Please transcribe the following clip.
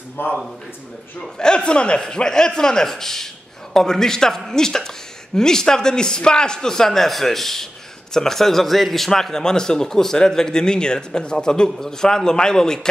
עצם הנפש, מיינט עצם הנפש, אבער נישט אויף דעם התפשטות הנפש. צמח צדק זאגט זייער געשמאק אין אמונת אלוקות, ער רעדט וועגן דעם ענין, ער ברענגט עס אלס א דוגמא, זאגט פאראן למעלה אלוקות.